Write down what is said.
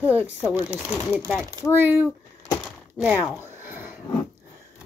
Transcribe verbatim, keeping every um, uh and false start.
Cooked, so we're just heating it back through. Now,